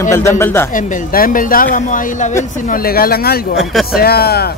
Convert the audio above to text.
En verdad, en verdad. En verdad, en verdad, vamos a ir a ver si nos regalan algo, aunque sea.